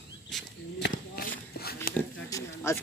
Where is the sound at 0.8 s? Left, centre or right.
Left.